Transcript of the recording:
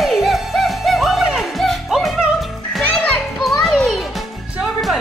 Open! Open your mouth! They like bloody! Show everybody.